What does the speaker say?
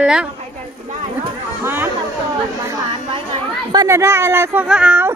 แล้ว เปิ้ลน่ะได้อะไรเขาก็เอา